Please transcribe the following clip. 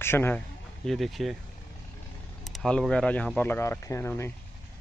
है। ये देखिए हल वगैरह यहाँ पर लगा रखे हैं इन्होंने।